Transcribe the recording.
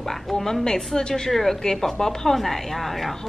吧。我们每次就是给宝宝泡奶呀，然后。